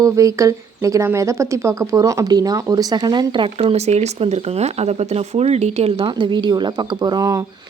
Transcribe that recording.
Vehicle. இன்றைக்கி நம்ம எதை பற்றி பார்க்க போகிறோம் அப்படின்னா, ஒரு second hand tractor ஒன்று சேல்ஸ்க்கு வந்திருக்குங்க. அதை பற்றின ஃபுல் டீட்டெயில் தான் இந்த வீடியோவில் பார்க்க போகிறோம்.